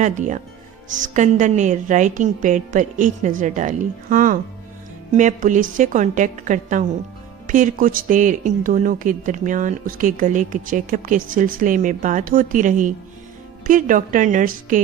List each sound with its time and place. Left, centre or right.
0.0 s a woman's voice: right